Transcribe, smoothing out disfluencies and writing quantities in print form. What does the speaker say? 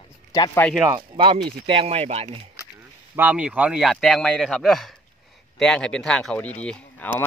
จัดไปพี่น้อง บ่าวมีสิแต่งใหม่บาดนี้ บ่าวมีขออนุญาตแต่งใหม่เลยครับเด้อ แต่งให้เป็นทางเข้าดีๆ เอามา